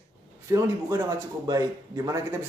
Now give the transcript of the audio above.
Film dibuka dengan cukup baik, di mana kita bisa